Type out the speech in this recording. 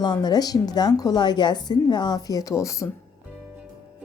Olanlara şimdiden kolay gelsin ve afiyet olsun.